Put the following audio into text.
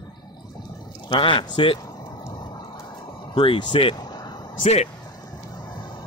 Sit. Bree, sit. Sit.